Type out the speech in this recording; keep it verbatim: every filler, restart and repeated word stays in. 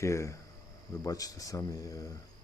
Ви бачите самі.